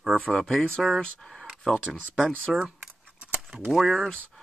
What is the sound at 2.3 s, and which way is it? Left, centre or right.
Speech, right.